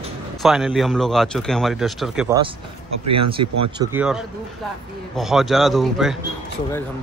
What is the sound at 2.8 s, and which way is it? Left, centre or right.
Speech, right.